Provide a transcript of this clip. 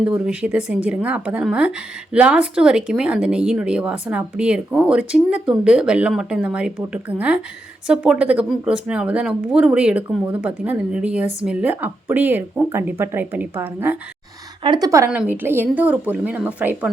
இந்த ஒரு விஷயத்தை செஞ்சுருங்க. அப்போ தான் நம்ம லாஸ்ட்டு வரைக்குமே அந்த நெய்யினுடைய வாசனை அப்படியே இருக்கும். ஒரு சின்ன துண்டு வெல்லம் மட்டும் இந்த மாதிரி போட்டுக்கோங்க. ஸோ போட்டதுக்கப்புறம் க்ளோஸ் பண்ணி அவ்வளோதான். நான் ஒவ்வொரு முறையும் எடுக்கும் போதும் பார்த்திங்கன்னா அந்த நெடிய ஸ்மெல்லு அப்படியே இருக்கும். கண்டிப்பாக ட்ரை பண்ணி பாருங்கள். அடுத்து பாருங்கள், நம்ம வீட்டில் எந்த ஒரு பொருளுமே நம்ம ஃப்ரை